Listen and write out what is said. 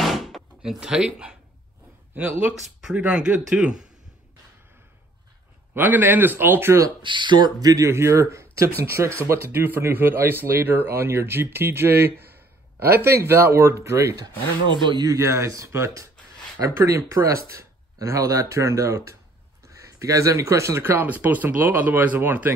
and tight. And it looks pretty darn good too. Well, I'm going to end this ultra short video here. Tips and tricks of what to do for new hood isolator on your Jeep TJ. I think that worked great. I don't know about you guys, but I'm pretty impressed on how that turned out. If you guys have any questions or comments, post them below. Otherwise, I want to thank